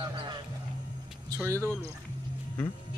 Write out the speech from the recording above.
ছড়িয়ে যেতে বলবো। হুম।